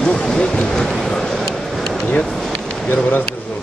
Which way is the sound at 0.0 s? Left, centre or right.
Left.